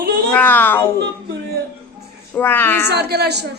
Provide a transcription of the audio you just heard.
Wow. Neyse arkadaşlar.